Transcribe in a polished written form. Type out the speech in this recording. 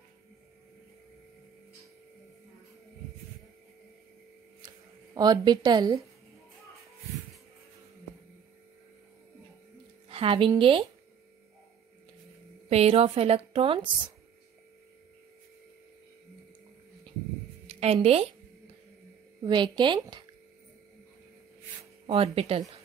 Orbital having a pair of electrons and a vacant orbital.